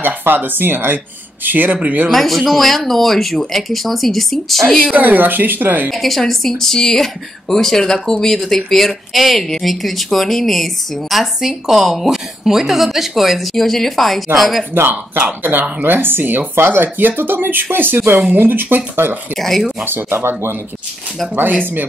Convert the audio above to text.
Garfada assim, ó, aí cheira primeiro. Mas não é nojo, é questão assim de sentir. É estranho, eu achei estranho. É questão de sentir o cheiro da comida, o tempero. Ele me criticou no início, assim como muitas outras coisas. E hoje ele faz. Não, sabe? Não, calma. Não, não é assim. Eu faço aqui, é totalmente desconhecido. É um mundo desconhecido. Olha lá. Caiu. Nossa, eu tava aguando aqui. Vai Dá pra comer. Esse mesmo.